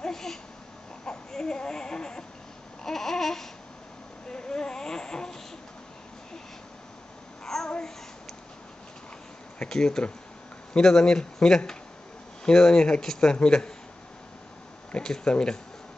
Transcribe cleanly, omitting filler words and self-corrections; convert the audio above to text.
Aquí otro. Mira, Daniel, mira. Mira, Daniel, aquí está, mira. Aquí está, mira.